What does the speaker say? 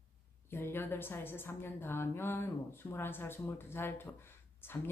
18살에서 3년 더 하면 뭐 21살, 22살, 3년.